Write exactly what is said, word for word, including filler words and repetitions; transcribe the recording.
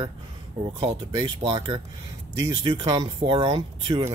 Or we'll call it the bass blocker. These do come four ohm, two and